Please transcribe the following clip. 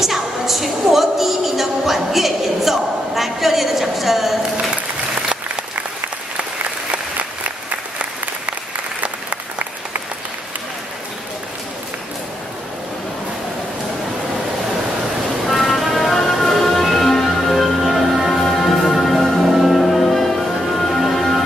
下我们全国第一名的管乐演奏，来，热烈的掌声。